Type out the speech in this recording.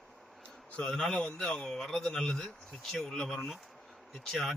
So அதனால் வந்து அவங்க வர்றது நல்லது. நிச்சயம் உள்ளே வரணும். நிச்சயம்.